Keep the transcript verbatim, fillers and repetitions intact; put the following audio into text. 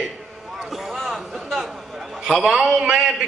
हवाओं में।